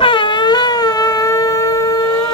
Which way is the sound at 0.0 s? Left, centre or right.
Left.